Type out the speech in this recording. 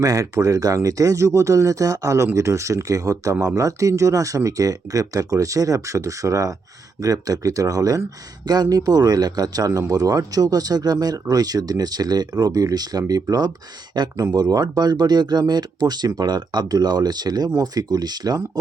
মেহেরপুরের গাংনীতে যুবদল নেতা আলমগীর হোসেনকে হত্যা মামলার তিনজন আসামিকে গ্রেপ্তার করেছে র্যাব সদস্যরা। গ্রেপ্তারকৃতরা হলেন গাংনী পৌর এলাকার ৪ নম্বর ওয়ার্ড চৌগাছা গ্রামের রইসউদ্দিনের ছেলে রবিউল ইসলাম বিপ্লব, ১ নম্বর ওয়ার্ড বাঁশবাড়িয়া গ্রামের পশ্চিমপাড়ার আব্দুল আওয়ালের ছেলে মফিকুল ইসলাম।